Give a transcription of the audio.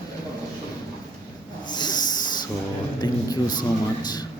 So thank you so much.